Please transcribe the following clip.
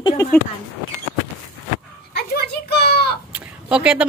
Udah makan. Aduh, Ciko. Oke, teman.